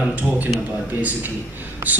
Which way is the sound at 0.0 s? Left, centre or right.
Centre.